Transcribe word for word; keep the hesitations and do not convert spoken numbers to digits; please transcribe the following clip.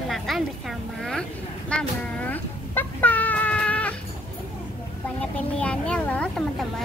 Makan bersama Mama, Papa. Banyak pilihannya loh, teman-teman.